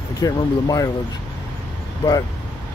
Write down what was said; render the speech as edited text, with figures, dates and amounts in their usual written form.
I can't remember the mileage, but